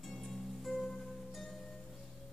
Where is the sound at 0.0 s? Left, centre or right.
Centre.